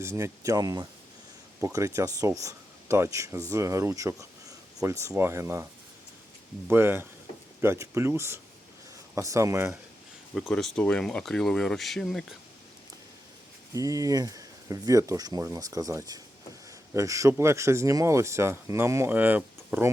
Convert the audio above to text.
Зняттям покриття Soft Touch з ручок Volkswagen B5+, а саме використовуємо акриловий розчинник і ветошь, можна сказати. Щоб легше знімалося, нам.